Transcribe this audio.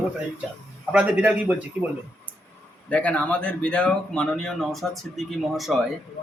আপনাদের বিধায়ক কি বলছে, কি বলবেন? দেখেন, আমাদের বিধায়ক মাননীয় নওশাদ সিদ্দিকী মহাশয়।